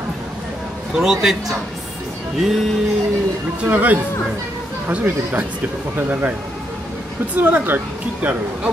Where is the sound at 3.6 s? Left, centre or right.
Right.